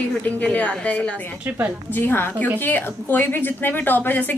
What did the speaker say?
Fitting के लिए आता है इलास्टिक। ट्रिपल। जी हाँ, क्योंकि कोई भी जितने भी टॉप है, जैसे।